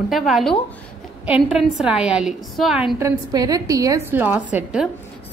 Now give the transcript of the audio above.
వాళ్ళు ఎంట్రన్స్ రాయాలి. సో ఆ ఎంట్రన్స్ పేరు టిఎస్ లాసెట్.